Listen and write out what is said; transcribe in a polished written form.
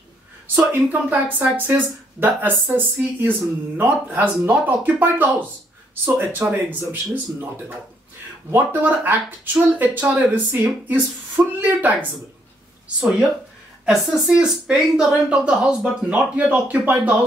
So Income Tax Act says the assessee has not occupied the house. So HRA exemption is not allowed. Whatever actual HRA received is fully taxable. So here, assessee is paying the rent of the house but not yet occupied the house.